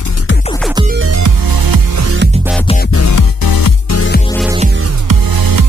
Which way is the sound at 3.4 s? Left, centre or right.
Left.